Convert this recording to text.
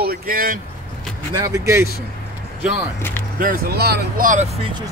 Again, navigation. John, there's a lot of features.